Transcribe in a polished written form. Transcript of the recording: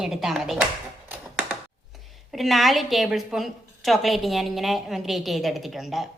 എടുത്താൽ മതി. ഒരു 4 table spoon chocolate ഞാനിങ്ങനെ ഗ്രേറ്റ് ചെയ്തെടുത്തിട്ടുണ്ട്.